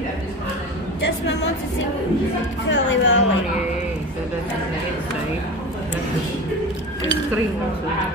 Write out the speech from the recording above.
Just my want to see curly Oh, yeah. So that's the inside. That's the cream also.